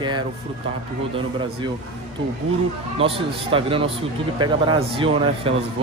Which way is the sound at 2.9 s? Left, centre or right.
Centre.